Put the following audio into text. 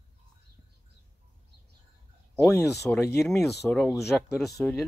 10 yıl sonra, 20 yıl sonra olacakları söyleyelim.